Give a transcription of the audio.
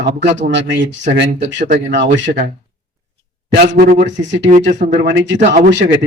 अपघात होणार नाही याची सगळ्यांनी दक्षता घेणं आवश्यक आहे. त्याचबरोबर सीसीटीव्हीच्या संदर्भाने जिथं आवश्यक आहे.